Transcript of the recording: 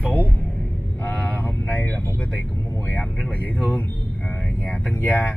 Phú. Hôm nay là một cái tiệc của một người anh rất là dễ thương, nhà Tân Gia.